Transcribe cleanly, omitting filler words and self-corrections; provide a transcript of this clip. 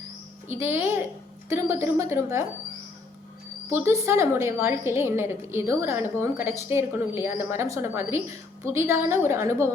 இதே திரும்ப திரும்ப திரும்ப புதுசாக நம்முடைய வாழ்க்கையில் என்ன இருக்குது? ஏதோ ஒரு அனுபவம் கிடச்சிட்டே இருக்கணும் இல்லையா? அந்த மரம் சொன்ன மாதிரி புதிதான ஒரு அனுபவம்.